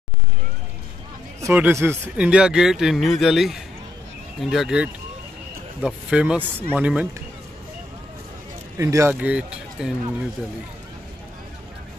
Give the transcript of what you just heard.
So this is India Gate in New Delhi. India Gate, the famous monument. India Gate in New Delhi.